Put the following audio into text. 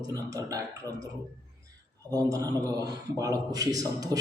ಅಂತ ಡಾಕ್ಟ್ರ್ ಅಂದರು. ಅದೊಂದು ನನಗೆ ಭಾಳ ಖುಷಿ, ಸಂತೋಷ.